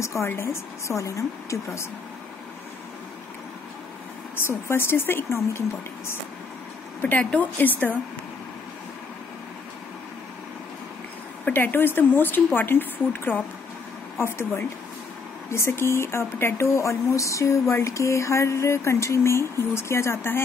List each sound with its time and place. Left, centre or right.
0.0 s a woman's voice: left
4.5 s speech: left
7.0 s a woman's voice: left
11.4 s speech: left